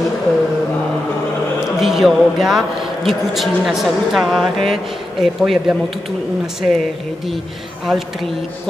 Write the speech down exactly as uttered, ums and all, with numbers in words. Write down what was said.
Ehm, di yoga, di cucina salutare, e poi abbiamo tutta una serie di altri.